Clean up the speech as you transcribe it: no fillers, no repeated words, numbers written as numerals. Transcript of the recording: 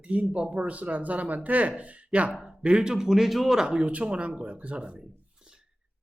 딘 범퍼스라는 사람한테 야, 메일 좀 보내줘라고 요청을 한 거야, 그 사람이.